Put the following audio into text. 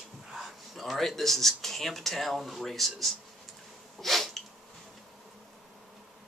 Alright, this is Camptown Races.